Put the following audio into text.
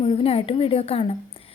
മുഴുവനായിട്ടും വീഡിയോ കാണണം.